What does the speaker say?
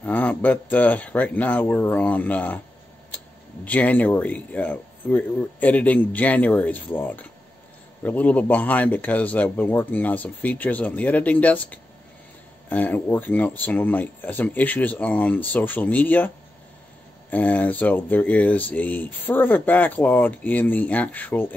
But right now we're on January. We're editing January's vlog. We're a little bit behind because I've been working on some features on the editing desk and working out some of my some issues on social media. And so there is a further backlog in the actual